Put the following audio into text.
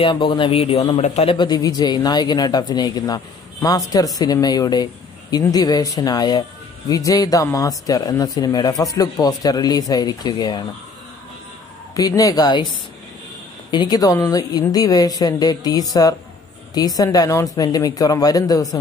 ചെയ്യാൻ പോകുന്ന വീഡിയോ നമ്മുടെ ദളപതി വിജയ് നായകനായിട്ട് അഭിനയിക്കുന്ന മാസ്റ്റർ സിനിമയുടെ ഹിന്ദി വേർഷനായ വിജയ് the master എന്ന സിനിമയുടെ first look poster റിലീസായിരിക്കുകയാണ്. പിന്നെ ഗായ്സ്, എനിക്ക് തോന്നുന്നു ഹിന്ദി വേർഷന്റെ ടീസറിന്റെ അനൗൺസ്മെന്റ് മിക്കവാറും വരും ദിവസം.